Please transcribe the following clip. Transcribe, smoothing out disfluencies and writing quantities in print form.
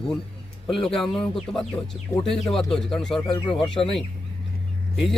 ভুল, ফলে লোকে আন্দোলন করতে বাধ্য হচ্ছে, কোর্টে যেতে বাধ্য হচ্ছে, কারণ সরকারের উপরে ভরসা নেই। এই যে।